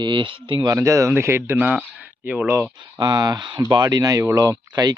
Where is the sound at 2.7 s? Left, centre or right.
Right.